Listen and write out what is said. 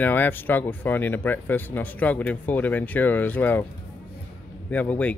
Now, I have struggled finding a breakfast, and I struggled in Fuerteventura as well the other week.